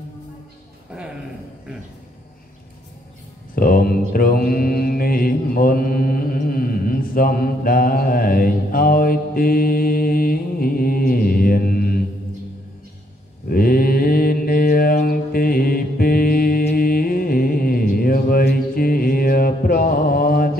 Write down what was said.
សូមទ្រង់និមន្តសំដែងឲ្យទានវិនាងទីពីរអ្វីជាប្រ។